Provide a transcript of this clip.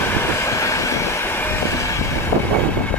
(no speech)